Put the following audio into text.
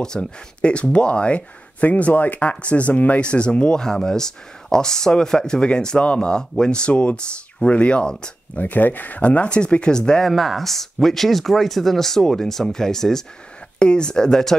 It's why things like axes and maces and warhammers are so effective against armour when swords really aren't, okay? And that is because their mass, which is greater than a sword in some cases, is their